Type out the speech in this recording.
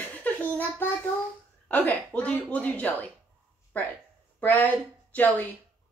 Peanut butter. Okay, we'll do jelly. Bread. Bread, jelly.